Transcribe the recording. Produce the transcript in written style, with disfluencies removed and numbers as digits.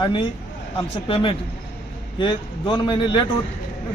आणि आमचं पेमेंट हे 2 महिने लेट होत.